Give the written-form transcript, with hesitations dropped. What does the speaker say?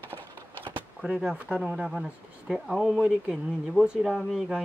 これが蓋の裏話でして、青森県に煮干しラーメン以外。